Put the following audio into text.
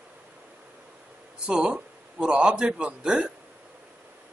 so ஒரு object வந்து